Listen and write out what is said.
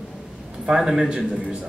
Find the mentions of yourself.